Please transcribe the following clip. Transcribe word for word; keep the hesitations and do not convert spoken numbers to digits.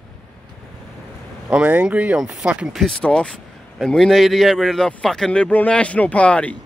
I'm angry, I'm fucking pissed off, and we need to get rid of the fucking Liberal National Party.